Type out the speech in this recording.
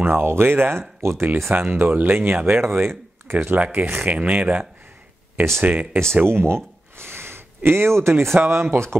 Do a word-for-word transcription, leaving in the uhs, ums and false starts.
Una hoguera utilizando leña verde, que es la que genera ese, ese humo, y utilizaban, pues,